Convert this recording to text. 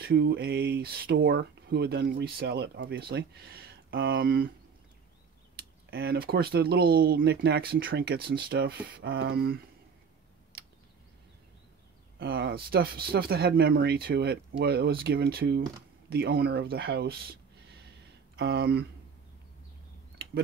To a store who would then resell it, obviously. And of course the little knickknacks and trinkets and stuff, stuff that had memory to it was given to the owner of the house. But